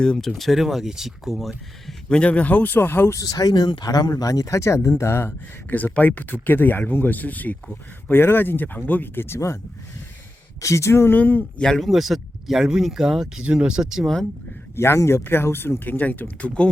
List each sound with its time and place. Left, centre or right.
0.0 s speech: centre
2.0 s speech: centre; by 3.2 s left
3.2 s speech: left
6.0 s speech: left
10.6 s speech: left
11.1 s speech: left
11.8 s speech: centre
13.4 s speech: centre
14.8 s speech: left